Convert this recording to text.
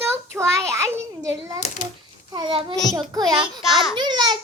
구독, 좋아요, 알림 눌러줄 사람은 좋고요. 안 눌러.